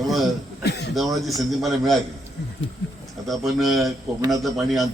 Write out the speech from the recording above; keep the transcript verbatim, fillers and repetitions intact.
त्यामुळं सुदामणाची संधी मला मिळाली. आता आपण अ, कोकणातलं पाणी आणतो.